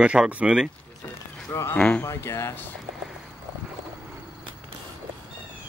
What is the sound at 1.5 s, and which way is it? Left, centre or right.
Speech, left.